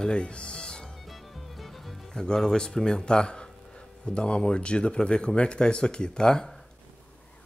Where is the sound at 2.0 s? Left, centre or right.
Centre.